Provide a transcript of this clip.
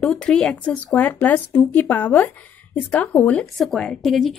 To 3x square plus 2 की power इसका whole square, ठीक है जी।